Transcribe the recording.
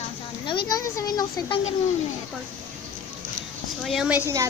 Sa kanila. Wait lang, sasabihin ako sa'yo. Tanggal mo muna yan. So, ayan, may sinabi.